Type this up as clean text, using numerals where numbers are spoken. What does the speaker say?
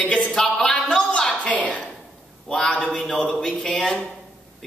Gets to talk, well, I know I can. Why do we know that we can?